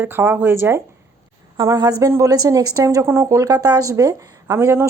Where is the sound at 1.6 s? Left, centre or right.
Right.